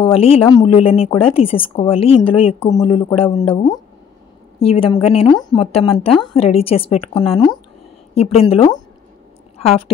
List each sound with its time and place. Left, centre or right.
0.0 s a woman's voice: left